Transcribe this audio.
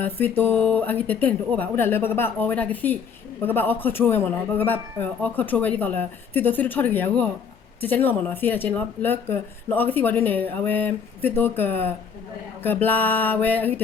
သွံၣ်သိအဂံၢ်တဲာ်တဲာ်န့ၣ်တအိၣ်ဘၣ်, အိၣ်ဒၣ်လၢပကဘၣ်အီဝဲဒၣ်ကသံၣ်, ပကဘၣ်အီ control ဝဲမ့ၢ်နီၤ, ပကဘၣ်အီ control ဝဲဒ်သိးလၢ သွံၣ်သိသွံၣ်တထီၣ်တဂ့ၤအဂီၢ် ကဲန့ၣ်လီၤမ့ၢ်နီၤ, သ့ဒၣ်ကဲန့ၣ်လီၤ လၢနအီကသံၣ်ဝံၤဒ်န့ၣ် အဝဲ သွံၣ်သိကဘျါဝဲအဂံၢ်တဲ